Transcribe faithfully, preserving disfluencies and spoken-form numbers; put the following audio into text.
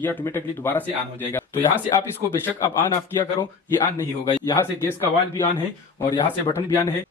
ये ऑटोमेटिकली दोबारा से ऑन हो जाएगा। तो यहाँ से आप इसको बेशक आप ऑन ऑफ किया करो, ये ऑन नहीं होगा। यहाँ से गैस का वाल्व भी ऑन है और यहाँ से बटन भी ऑन है।